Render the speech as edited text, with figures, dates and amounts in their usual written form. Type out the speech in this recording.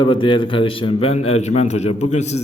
Merhaba değerli kardeşlerim, ben Ercüment Hoca. Bugün size